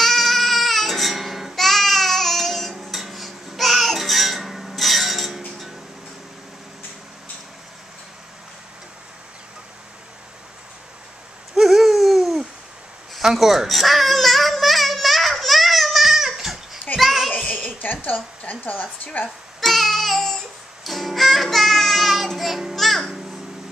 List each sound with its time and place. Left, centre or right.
0.0 s music: centre
11.5 s a sound: centre
13.1 s babbling: centre
16.9 s a sound: centre
17.5 s a sound: left
18.1 s a woman's voice: left
18.6 s a woman's voice: left
19.2 s babbling: centre
20.8 s music: centre